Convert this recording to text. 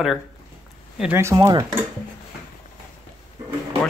Water. Yeah, drink some water. Wash.